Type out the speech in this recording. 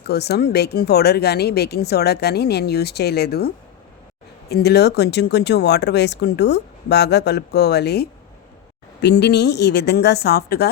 కోసం baking powder కానీ baking soda కానీ నేను యూజ్ చేయలేదు. ఇందులో కొంచెం కొంచెం వాటర్ వేసుకుంటూ బాగా కలుపుకోవాలి. పిండిని ఈ విధంగా సాఫ్ట్గా.